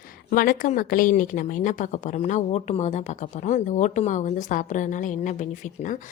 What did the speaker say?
வணக்கம் மக்களே, இன்றைக்கி நம்ம என்ன பார்க்க போகிறோம்னா ஓட்டு மாவு தான் பார்க்க போகிறோம். இந்த ஓட்டு மாவு வந்து சாப்பிட்றதுனால என்ன பெனிஃபிட்னா,